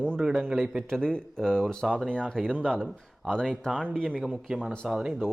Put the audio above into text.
3 இடங்களை பெற்றது ஒரு சாதனையாக இருந்தாலும் அதனை தாண்டிய மிக முக்கியமான சாதனை இந்த.